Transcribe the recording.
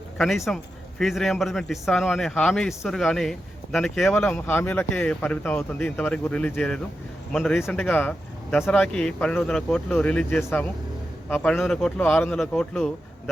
కనీసం fee reimbursement ఇస్తాను అనే హామీ ఇస్తారు, కానీ దాన్ని కేవలం హామీలకే పరిమితం అవుతుంది. ఇంతవరకు రిలీజ్ చేయలేదు. మొన్న రీసెంట్గా దసరాకి 1200 కోట్లు రిలీజ్ చేస్తాము. ఆ 1200 కోట్లు 600 కోట్లు.